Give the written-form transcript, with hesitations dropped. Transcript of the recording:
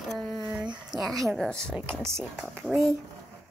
Yeah, here goes so you can see it properly.